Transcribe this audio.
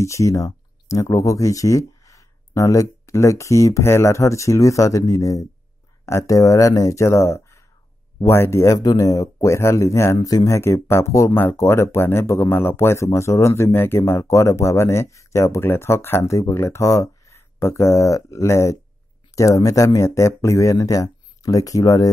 20 နီၤ ကျိခိၣ် 20 နီၤ လၢခံဖဲလါထီၣ် 14 သီတနံၤန့ၣ် အတဲဝဲဒၣ်န့ၣ် ကဲသိး YDF ဒိၣ်န့ၣ် ကွဲးထီၣ်လံာ်န့ၣ် သုမ့ၢ်ဟဲက့ၤပာ်ဖှိၣ်မၤသကိးဒီးပှၤန့ၣ် ပကမၤလီၤပှီၢ်သုးမီၤစိရိၤ သုမ့ၢ်ဟဲက့ၤမၤသကိးဒီးပှၤဘၣ်န့ၣ် ကဲပကလဲၤထီၣ်ခးသု ပကလဲၤထီၣ် ပကလဲၤ ကဲသိးမ့ၢ်တၢ်မ့ၢ်အတဲပျံၤဝဲန့ၣ် လၢခံဘျီဒီး